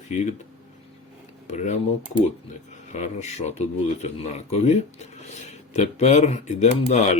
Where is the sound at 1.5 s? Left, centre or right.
Left.